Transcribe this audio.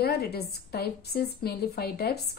Here it is types is mainly 5 types.